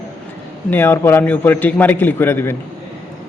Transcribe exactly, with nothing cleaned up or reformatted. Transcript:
নেওয়ার পর আপনি উপরে টিক মারে ক্লিক করে দিবেন।